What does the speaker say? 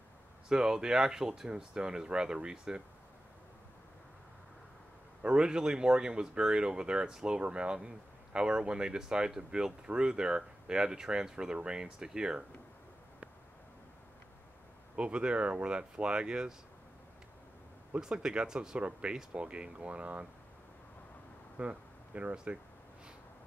So the actual tombstone is rather recent. Originally, Morgan was buried over there at Slover Mountain. However, when they decided to build through there, they had to transfer the remains to here. Over there, where that flag is, looks like they got some sort of baseball game going on. Huh, interesting.